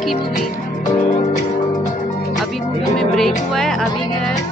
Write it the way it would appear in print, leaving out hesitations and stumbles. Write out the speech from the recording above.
की मूवी। अभी मूवी में ब्रेक हुआ है, अभी गया है।